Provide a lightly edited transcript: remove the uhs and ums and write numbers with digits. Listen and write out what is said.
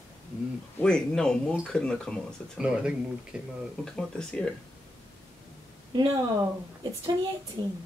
Wait, no, Mood couldn't have come out in September. No, I think Mood came out. Mood came out this year. No, it's 2018.